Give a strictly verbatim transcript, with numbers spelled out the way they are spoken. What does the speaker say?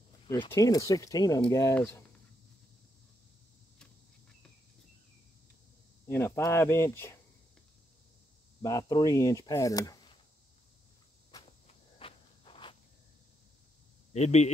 There's ten to sixteen of them, guys, in a five inch by three inch pattern. It'd be.